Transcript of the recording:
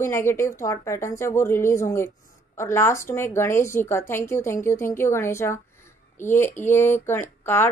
Negative thought patterns है वो release होंगे। और लास्ट में गणेश जी का thank you thank you thank you Ganesha. ये कार्ड।